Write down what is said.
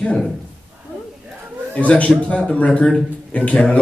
Canada. It was actually a platinum record in Canada.